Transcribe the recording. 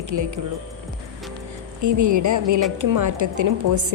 വീട്ടിലേക്കുള്ളൂ. ഈ വീട് വിലയ്ക്കും മാറ്റത്തിനും.